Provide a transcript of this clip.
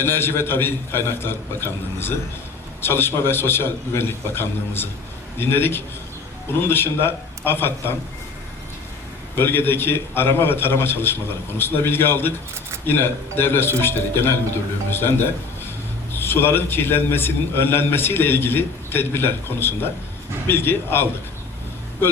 Enerji ve Tabii Kaynaklar Bakanlığımızı, Çalışma ve Sosyal Güvenlik Bakanlığımızı dinledik. Bunun dışında AFAD'dan bölgedeki arama ve tarama çalışmaları konusunda bilgi aldık. Yine Devlet Su İşleri Genel Müdürlüğümüzden de suların kirlenmesinin önlenmesiyle ilgili tedbirler konusunda bilgi aldık.